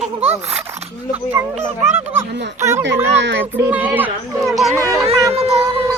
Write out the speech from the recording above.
உள்ள போய் அங்கெல்லாம். ஆமா, ரோட்டெல்லாம் எப்படி இருக்குதுன்னு பார்த்துக்கோங்க.